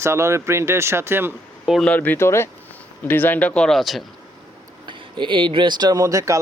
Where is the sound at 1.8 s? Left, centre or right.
Centre.